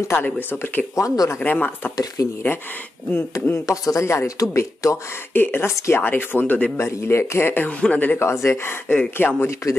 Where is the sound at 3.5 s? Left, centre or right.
Left.